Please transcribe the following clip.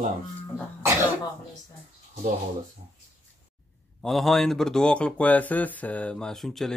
Qilamiz. Xudo xohlasa. Xudo xohlasa. Onaxon, endi bir duo qilib qo'yasiz. Mana shunchalik.